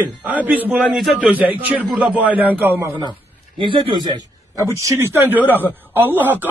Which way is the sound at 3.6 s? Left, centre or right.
Right.